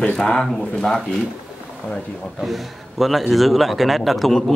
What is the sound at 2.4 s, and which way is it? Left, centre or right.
A man's voice, centre.